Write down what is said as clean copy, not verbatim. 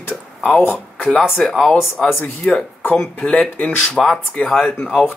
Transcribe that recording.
Auch klasse aus, also hier komplett in schwarz gehalten, auch.